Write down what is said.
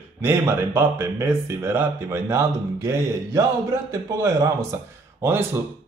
Neymar, Mbappe, Messi, Verratti, Wijnaldum, Gueye, jao brate, pogledaj Ramosa. Oni su